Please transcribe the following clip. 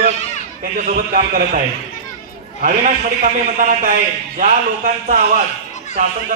त्यांच्यासोबत काम करत आहे. अविनाश मडिखांबे म्हणताना काय, ज्या लोकांचा आवाज शासन.